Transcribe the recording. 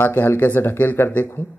के हल्के से ढकेल कर देखूं।